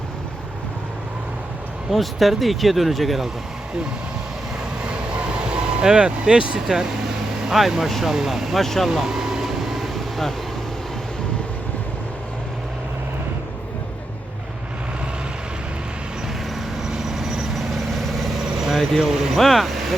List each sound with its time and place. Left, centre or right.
1.9 s speech: centre
5.5 s speech: right
6.6 s speech: centre
8.1 s speech: centre
8.6 s speech: centre
8.9 s vehicle: centre
16.9 s vehicle: centre
18.3 s vehicle: centre
19.4 s speech: centre